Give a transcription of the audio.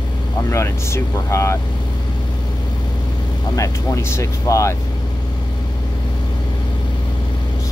I'm running super hot. I'm at 26.5.